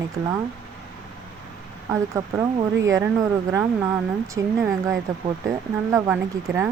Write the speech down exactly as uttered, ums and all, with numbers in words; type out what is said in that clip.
பண்ணிக்கலாம். அதுக்கப்புறம் ஒரு இரநூறு கிராம் நான் சின்ன வெங்காயத்தை போட்டு நல்லா வணக்கிக்கிறேன்.